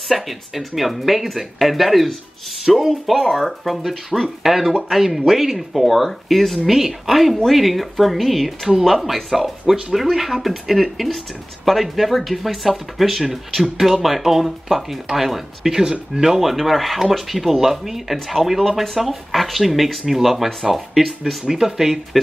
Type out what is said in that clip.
seconds and it's gonna be amazing. And that is so far from the truth. And what I'm waiting for is me. I am waiting for me to love myself, which literally happens in an instant. But I'd never give myself the permission to build my own fucking island, because no one, no matter how much people love me and tell me to love myself, actually makes me love myself. It's this leap of faith, this